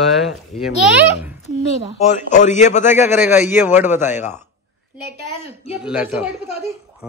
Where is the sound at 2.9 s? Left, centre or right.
Centre.